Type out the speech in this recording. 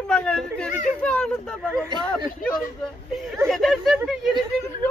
Bana dedi ki sağlığında bana bir şey oldu. Gidersen bir yere dedim.